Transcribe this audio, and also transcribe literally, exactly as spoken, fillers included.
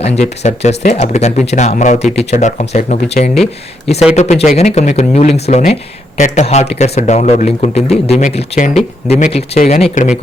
అని చెప్పి సెర్చ్ చేస్తే అప్పుడు కనిపించిన Amaravati teacher dot com సైట్ను open చేయండి. ఈ సైట్ ఓపెన్ చేయగానే ఇక్కడ మీకు new లింక్స్లోనే TET hall tickets download link ఉంటుంది. దీని మీద క్లిక్ చేయండి. దీని మీద క్లిక్ చేయగానే ఇక్కడ మీకు.